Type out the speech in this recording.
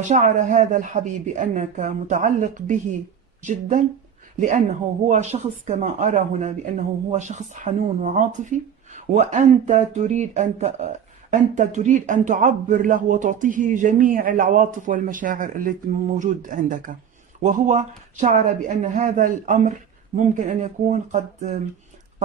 شعر هذا الحبيب بأنك متعلق به جدا، لأنه هو شخص كما أرى هنا بأنه هو شخص حنون وعاطفي، وأنت تريد أن تعبر له وتعطيه جميع العواطف والمشاعر التي موجود عندك، وهو شعر بأن هذا الأمر ممكن أن يكون قد.